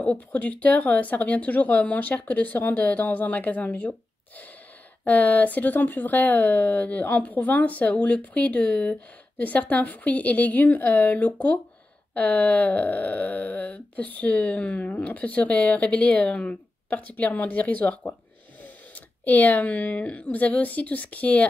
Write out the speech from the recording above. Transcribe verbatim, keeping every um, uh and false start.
Aux producteurs, euh, ça revient toujours euh, moins cher que de se rendre dans un magasin bio. Euh, c'est d'autant plus vrai euh, en province où le prix de, de certains fruits et légumes euh, locaux euh, peut se, peut se ré- révéler euh, particulièrement dérisoire, quoi. Et euh, vous avez aussi tout ce qui est